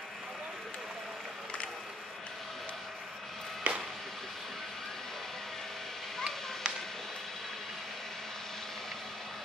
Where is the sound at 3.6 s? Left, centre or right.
Right.